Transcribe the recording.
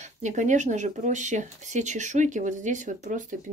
Мне, конечно же, проще все чешуйки вот здесь вот просто.